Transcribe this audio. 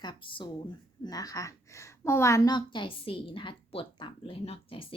กับ 0 นะคะ เมื่อวานนอกใจ 4 นะคะ ปวดตับเลยนอกใจ